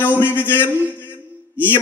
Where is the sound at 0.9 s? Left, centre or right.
Left.